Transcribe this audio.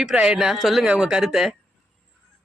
அபிப்பிராயம் என்ன சொல்லுங்க, உங்க கருத்தை.